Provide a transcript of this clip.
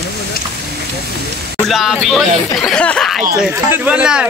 गुलाबी. बोल ना.